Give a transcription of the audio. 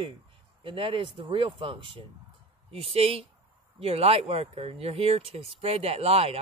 And that is the real function. You see, you're a light worker, and you're here to spread that light.